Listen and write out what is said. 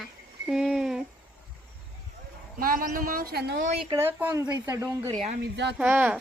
मामानो मावशानो, इकडं कोंगजाईचा डोंगर आहे, आम्ही जातो. हा.